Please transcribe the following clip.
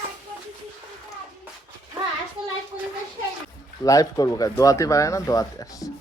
Live করবো, দোয়াতে পারে না, দোয়াতে আসছে।